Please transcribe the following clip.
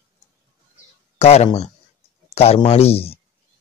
कर्म, कर्मणि।